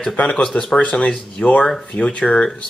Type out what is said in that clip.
Of Pentacles, this person is your future